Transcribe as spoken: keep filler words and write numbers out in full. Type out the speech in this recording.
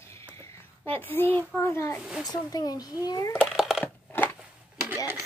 Let's see if I got something in here. Yes.